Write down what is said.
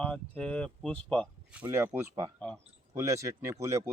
આ છે પુષ્પા. ફૂલે પુષ્પા. હા. ફૂલે સીટની ફૂલે.